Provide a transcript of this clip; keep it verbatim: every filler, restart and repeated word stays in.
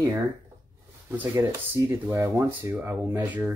Here, once I get it seated the way I want to, I will measure.